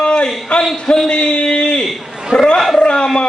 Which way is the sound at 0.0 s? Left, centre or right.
Left.